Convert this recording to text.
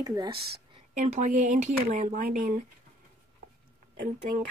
Like this, and plug it into your landline and thing.